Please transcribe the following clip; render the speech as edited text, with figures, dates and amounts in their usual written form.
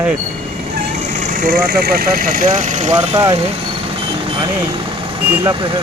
आहेत. कोरोनाचा प्रसार सध्या वाढता आहे आणि जिल्हा प्रशासन.